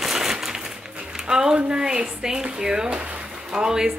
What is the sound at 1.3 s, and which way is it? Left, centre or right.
Speech, centre.